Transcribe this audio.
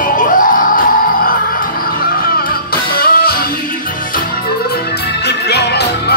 Good God.